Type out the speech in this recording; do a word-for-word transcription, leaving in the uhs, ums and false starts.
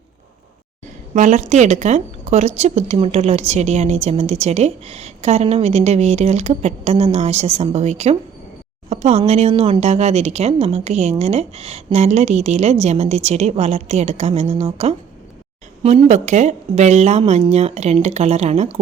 വളർത്തിയെടുക്കാൻ കുറച്ച് ബുദ്ധിമുട്ടുള്ള ഒരു ചെടിയാണ് ഈ ജമന്തി ചെടി. കാരണം ഇതിന്റെ വേരുകൾക്ക് പെട്ടെന്ന് നാശം സംഭവിക്കും. അപ്പോൾ അങ്ങനെയൊന്നും ഉണ്ടാകാതിരിക്കാൻ നമുക്ക് എങ്ങനെ നല്ല രീതിയിൽ ജമന്തി ചെടി വളർത്തിയെടുക്കാമെന്ന് നോക്കാം. മുൻപൊക്കെ വെള്ള, മഞ്ഞ രണ്ട് കളറാണ്.